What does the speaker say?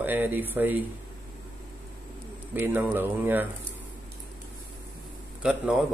Edify pin năng lượng nha, kết nối.